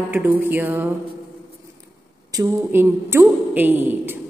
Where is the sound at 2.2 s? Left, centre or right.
Centre.